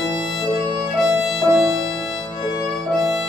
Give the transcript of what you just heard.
(no speech)